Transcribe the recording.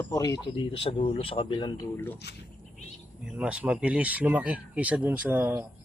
Po rito dito sa dulo, sa kabilang dulo. Mas mabilis lumaki kaysa dun sa.